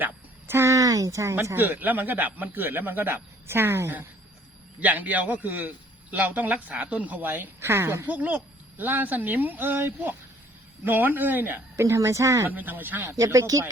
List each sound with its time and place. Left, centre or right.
0.0 s a sound: right
0.7 s speech: right
1.5 s speech: right
4.8 s a man's voice: right
8.0 s a man's voice: right
11.8 s speech: right
12.5 s speech: right
13.1 s speech: right